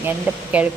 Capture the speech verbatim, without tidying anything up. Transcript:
എന്റെ കിഴക്ക്.